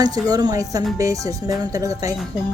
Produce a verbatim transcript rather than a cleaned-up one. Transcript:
Siguro mga isang beses, meron talaga tayong.